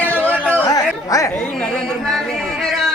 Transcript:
Narendra Modi.